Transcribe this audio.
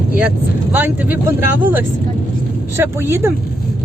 Yes. Вань, тобі понравилось? Ще поїдемо?